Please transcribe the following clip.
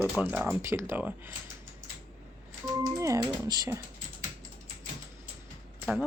Oglądałam pierdołę. Nie, wyłącz się. No.